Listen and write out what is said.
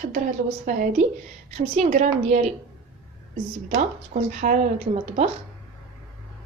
نحضر هاد الوصفة هذه 50 غرام ديال الزبدة تكون بحرارة المطبخ.